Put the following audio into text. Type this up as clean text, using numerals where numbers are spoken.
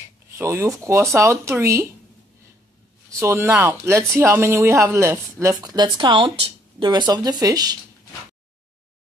So you've crossed out 3. So now let's see how many we have left. Let's count the rest of the fish.